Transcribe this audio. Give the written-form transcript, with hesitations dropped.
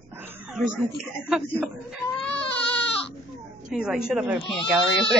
He's like, shut up there, peanut gallery over there.